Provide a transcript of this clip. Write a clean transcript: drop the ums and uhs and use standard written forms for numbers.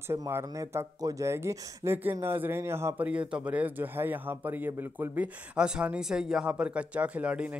से मारने तक को जाएगी। लेकिन नाज़रीन यहाँ पर ये तबरेज़ जो है यहाँ पर ये बिल्कुल भी आसानी से यहाँ पर कच्चा खिलाड़ी नहीं।